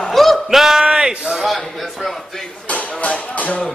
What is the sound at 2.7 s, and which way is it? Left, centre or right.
Music, left.